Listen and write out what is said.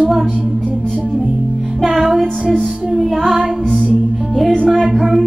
What you did to me. Now it's history I see. Here's my